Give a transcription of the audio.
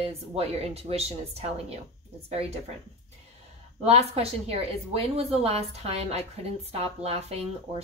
what your intuition is telling you. It's very different. The last question here is, when was the last time I couldn't stop laughing or